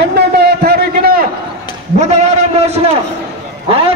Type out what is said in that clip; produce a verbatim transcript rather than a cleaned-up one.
పన్నెండవ తారీఖున బుధవారం రోజున.